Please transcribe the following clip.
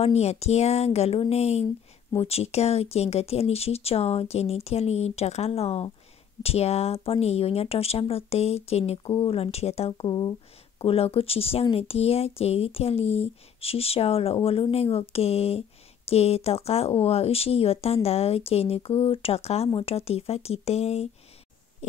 Poj niam thiab nkawd lub neej mus tsis kawg ces nkawd thiaj li sib tso, ces nws thiaj li rov qab los nrhiav poj niam yuav nyob rau sab Nplog teb, ces nws kuj los nrhiav tau kuv. Kuv los kuj tsis xyeej nws thiab, ces wb thiaj li sib sau los ua lub neej ua ke. Ces tom qab uas wb sib yuav tag ntawd ces nws kuj rov qab mus rau tim Fab Kis teb.